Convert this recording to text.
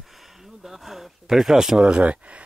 Ну да, хороший. Прекрасный урожай.